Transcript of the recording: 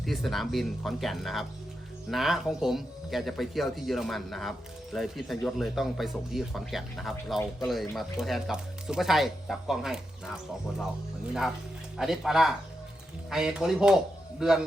ที่สนามบินขอนแก่นนะครับ น้าของผมแกจะไปเที่ยวที่เยอรมันนะครับ เลยพี่ธนยศเลยต้องไปส่งที่ขอนแก่นนะครับ เราก็เลยมาตัวแทนกับสุภชัยจับกล้องให้นะครับสองคนเราวันนี้นะครับ อันนี้ปลาร้า ให้บริโภคเดือน